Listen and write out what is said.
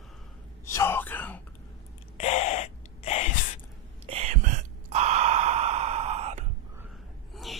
将軍 ASMR。